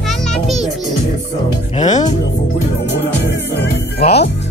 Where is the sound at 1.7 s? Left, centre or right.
Left.